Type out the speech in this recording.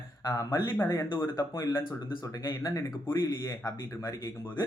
மல்லி மேல எந்த ஒரு தப்பும் இல்லன்னு சொல்லிட்டு வந்து சொல்றீங்க. என்னன்னு எனக்கு புரியலையே அப்படின்ற மாரி கேட்கும்போது,